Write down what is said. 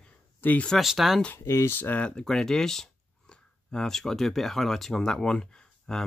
The first stand is the Grenadiers. I've just got to do a bit of highlighting on that one.